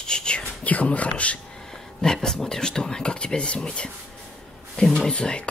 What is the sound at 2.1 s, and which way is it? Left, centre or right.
Speech, centre.